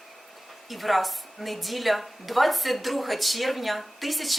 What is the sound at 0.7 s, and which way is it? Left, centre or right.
A woman's voice, centre.